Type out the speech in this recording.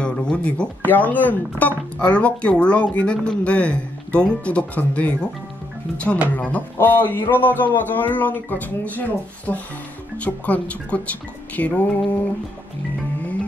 여러분 이거? 양은 딱 알맞게 올라오긴 했는데 너무 꾸덕한데 이거? 괜찮을라나? 아, 일어나자마자 하려니까 정신없어. 촉한 초코칩 쿠키로.